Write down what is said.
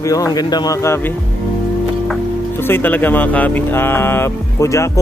Oh, ang ganda mga kabi. Susoy talaga mga kabi. Kojako.